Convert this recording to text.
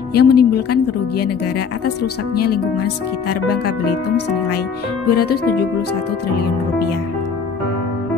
Yang menimbulkan kerugian negara atas rusaknya lingkungan sekitar Bangka Belitung senilai 271 triliun rupiah.